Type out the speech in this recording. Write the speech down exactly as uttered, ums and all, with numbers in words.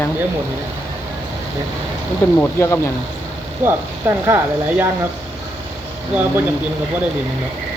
เดี๋ยวหมดนี่นะ มันเป็นโหมดเกี่ยวกับหยัง พวกตั้งค่าหลายๆอย่างครับ ว่าบ่จำเป็นกับบ่ได้เรียนหยังดอก